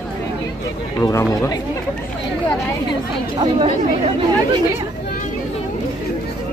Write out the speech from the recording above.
Programme होगा।